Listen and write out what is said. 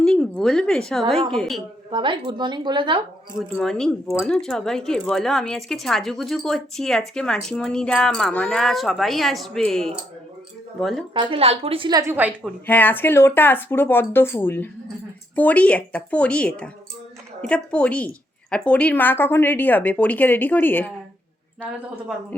Morning বলবে সবাইকে। বাবাই, গুড মর্নিং বলে দাও। গুড মর্নিং বলো সবাইকে, বলো আমি আজকে সাজুগুজু করছি, আজকে মাসিমণিরা মামানা সবাই আসবে, বলো। কালকে লাল পরি ছিল, আজকে হোয়াইট পরি। হ্যাঁ, আজকে লোটাস, পুরো পদ্ম ফুল। পরি একটা পরি, এটা এটা পরি। আর পরির মা কখন রেডি হবে? পরীকে রেডি করিয়ে। হ্যাঁ, নাহলে তো হতে পারবো না।